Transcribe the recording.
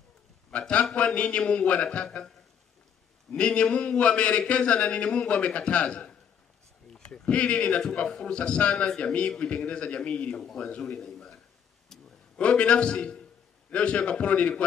Matakwa, nini Mungu anataka, nini Mungu ameelekeza na nini Mungu amekataza. Hili linatupa fursa sana jamii kuitengeneza jamii iliyokuwa nzuri na imara. Kwa hiyo binafsi leo Sheikh Kapolo nilikuwa